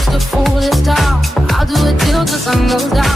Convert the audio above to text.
A fool this town. I'll do it till the sun goes down.